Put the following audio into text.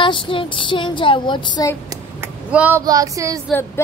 Exchange, I would say Roblox is the best.